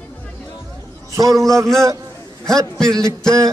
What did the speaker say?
Sorunlarını hep birlikte.